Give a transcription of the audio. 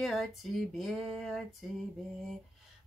О тебе, о тебе.